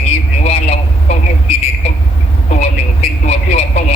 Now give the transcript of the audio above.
นี้ถือว่าเราต้องให้ทีเด็ดกับตัวหนึ่งเป็นตัวที่ว่าต้อง